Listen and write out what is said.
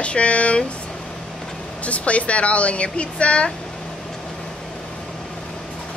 Mushrooms. Just place that all in your pizza.